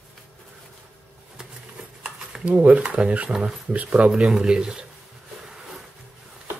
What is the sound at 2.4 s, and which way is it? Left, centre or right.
Speech, right.